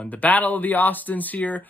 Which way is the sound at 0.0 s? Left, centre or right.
Left.